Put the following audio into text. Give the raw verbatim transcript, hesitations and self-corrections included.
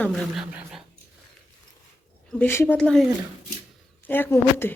রাম রাম রাম রাম রাম, বেশি পাতলা হয়ে গেল এক মুহূর্তে।